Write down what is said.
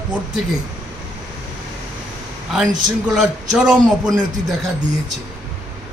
পর থেকে আইন শৃঙ্খলার চরম অবনতি দেখা দিয়েছে।